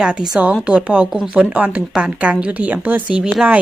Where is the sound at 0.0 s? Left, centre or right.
Centre.